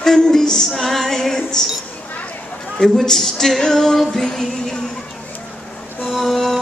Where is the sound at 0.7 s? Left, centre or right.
Centre.